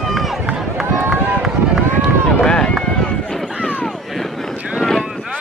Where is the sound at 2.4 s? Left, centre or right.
Centre.